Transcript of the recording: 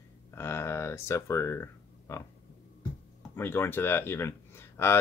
Except for, well, when you go into that even.